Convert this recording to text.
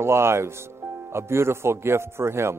Lives a beautiful gift for Him.